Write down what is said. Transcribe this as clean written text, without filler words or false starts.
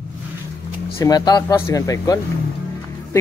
Simetal cross dengan Pegon.